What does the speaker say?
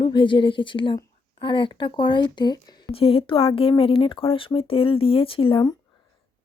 ভেজে রেখেছিলাম। আর একটা কড়াইতে যেহেতু আগে ম্যারিনেট করার সময় তেল দিয়েছিলাম,